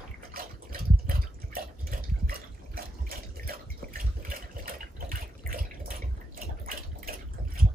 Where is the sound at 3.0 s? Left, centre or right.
Right.